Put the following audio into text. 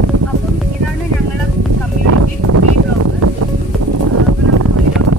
അപ്പം ഇതാണ് ഞങ്ങളുടെ community B block. അപ്പം നമുക്ക് ഉള്ളിലോട്ട്.